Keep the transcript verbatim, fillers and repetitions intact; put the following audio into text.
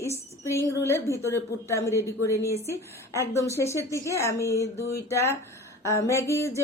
Spring রোলের ভিতরে পুরটা আমি রেডি করে নিয়েছি। একদম শেষের দিকে আমি দুইটা ম্যাগি যে।